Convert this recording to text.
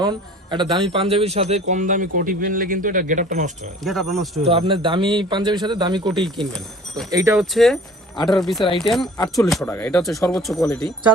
কারণ একটা দামি পাঞ্জাবির সাথে কম দামি কোটি কিনলে কিন্তু এটা গেটআপটা নষ্ট হয়। গেটআপটা নষ্ট। তো আপনি দামি পাঞ্জাবির সাথে দামি কোটি কিনবেন। তো এইটা হচ্ছে 18 পিসের আইটেম, 4800 টাকা। এটা হচ্ছে সর্বোচ্চ কোয়ালিটি।